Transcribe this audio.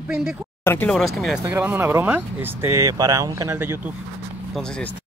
Pendejo. Tranquilo, bro, es que mira, estoy grabando una broma, para un canal de YouTube. Entonces,